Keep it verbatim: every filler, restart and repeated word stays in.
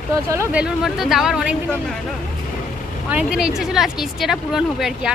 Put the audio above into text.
তো চলো বেলুড় মঠ তো যাওয়ার অনেকদিন অনেকদিন ইচ্ছে ছিল, আজকে ইচ্ছেটা পূরণ হবে আর কি। আর।